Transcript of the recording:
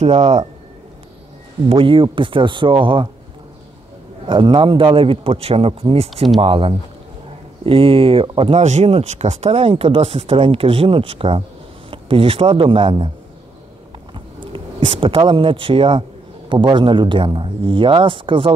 Після боїв, після всього нам дали відпочинок в місті Малин. І одна жіночка, старенька, досить старенька жіночка, підійшла до мене і спитала мене, чи я побожна людина. Я сказав,